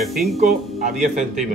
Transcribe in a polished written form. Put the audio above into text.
De 5 a 10 centímetros.